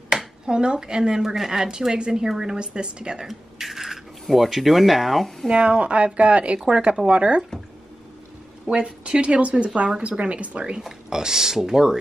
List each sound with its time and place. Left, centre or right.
0.5 s speech: right
1.2 s speech: centre
2.0 s speech: right
2.2 s speech: centre
2.5 s speech: right
3.3 s a sound: centre
5.5 s speech: right
6.6 s speech: right
8.6 s speech: right
10.8 s speech: centre